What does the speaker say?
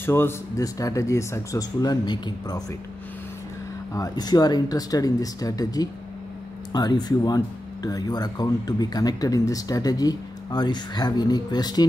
Shows this strategy is successful and making profit. If you are interested in this strategy, or if you want your account to be connected in this strategy, or if you have any question,